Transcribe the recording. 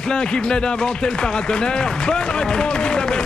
Klein qui venait d'inventer le paratonnerre. Bonne réponse d'Isabelle.